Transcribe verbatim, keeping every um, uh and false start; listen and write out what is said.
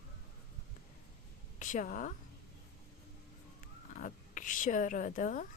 ಕ್ಷ ಅಕ್ಷರದ.